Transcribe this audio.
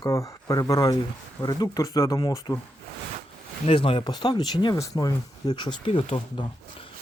Перебираю редуктор сюди до мосту. Не знаю, я поставлю чи ні весною. Якщо вспію, то да.